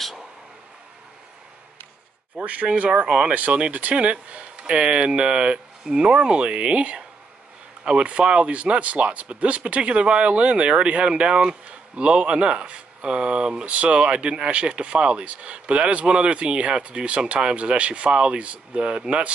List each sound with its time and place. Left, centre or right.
2.4 s speech: right
18.1 s speech: right
18.4 s speech: right